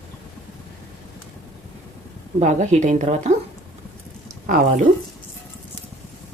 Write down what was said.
బాగా హీట్ అయిన తర్వాత ఆవాలు,